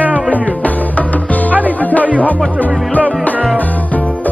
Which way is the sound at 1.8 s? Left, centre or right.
Left.